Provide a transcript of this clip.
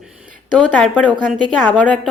তো তারপরে ওখান থেকে আবারও একটা